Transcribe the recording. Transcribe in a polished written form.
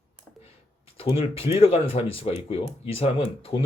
돈을 빌리러 가는 사람일 수가 있고요. 이 사람은 돈을